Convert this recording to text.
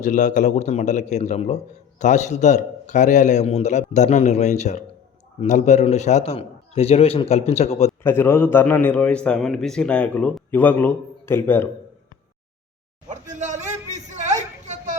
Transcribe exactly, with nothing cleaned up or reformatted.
జిల్లా కల్వకుర్తి మండల కేంద్రంలో తహసీల్దార్ కార్యాలయం ముందల ధర్నా నిర్వహించారు. నలభై రెండు శాతం రిజర్వేషన్ కల్పించకపోతే ప్రతిరోజు ధర్నా నిర్వహిస్తామని బీసీ నాయకులు, యువకులు తెలిపారు. వర్ధిల్లాలి బీసీల ఐక్యత.